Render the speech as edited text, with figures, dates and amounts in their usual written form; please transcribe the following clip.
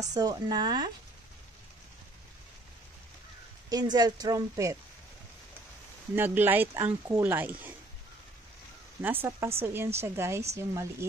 So na angel trumpet. Naglight ang kulay. Nasa paso yan siya guys, yung maliit.